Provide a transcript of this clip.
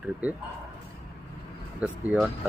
இருக்கு. அகஸ்தியான்.